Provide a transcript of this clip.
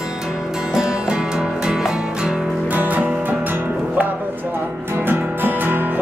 Papa Top.